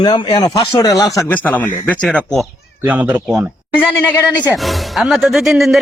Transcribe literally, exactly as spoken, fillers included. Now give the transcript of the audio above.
N পাঁচশো টাকা লাল শাক বেচতালাম হলে বেচে এটা ক, তুই আমাদের ক। আমি জানি না কেটে নিছে, আমরা তো দুই তিন দিন ধরে।